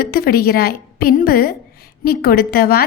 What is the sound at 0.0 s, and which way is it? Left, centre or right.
Speech, left.